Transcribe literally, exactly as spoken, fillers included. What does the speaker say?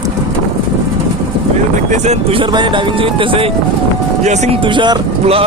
এই যে দেখতেছেন তুষার ভাই ড্রাইভিং করতেছে, ইয়াসিন তুষার ব্লগ।